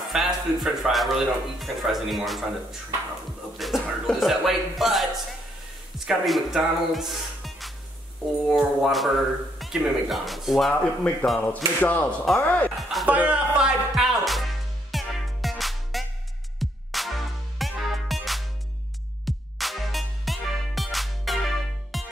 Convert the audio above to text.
Fast food French fry. I really don't eat French fries anymore. I'm trying to trim up a little bit. It's hard to lose that weight, but it's got to be McDonald's or Whataburger. Give me McDonald's. Wow, McDonald's. McDonald's. All right. Fire out 5 out.